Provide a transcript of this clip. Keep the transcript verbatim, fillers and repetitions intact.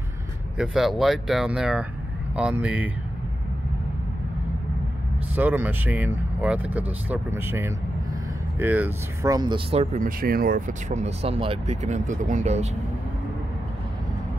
If that light down there on the soda machine, or I think that's a Slurpee machine, is from the Slurpee machine or if it's from the sunlight peeking in through the windows.